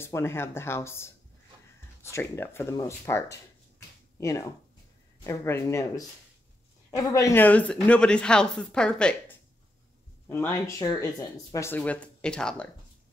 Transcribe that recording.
Just want to have the house straightened up for the most part. You know, everybody knows. Everybody knows nobody's house is perfect. And mine sure isn't, especially with a toddler.